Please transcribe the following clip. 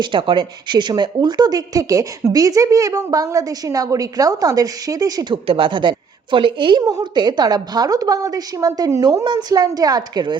চেষ্টা করেন। সে সময় উল্টো দিক থেকে বিজেপি এবং বাংলাদেশি নাগরিকরাও তাদের সেদেশে ঢুকতে বাধা দেন। ফলে এই মুহূর্তে তারা ভারত বাংলাদেশ সীমান্তের নো ম্যানস ল্যান্ডে আটকে রয়েছে।